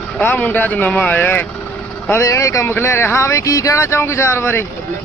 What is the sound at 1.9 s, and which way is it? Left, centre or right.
Vehicle, left.